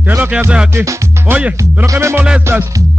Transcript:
¿Qué es lo que haces aquí? Oye, pero que me molestas.